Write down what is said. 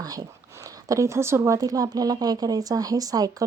आहे. तर इथं सुरुवातीला आपल्याला काय करायचं आहे, सायकल.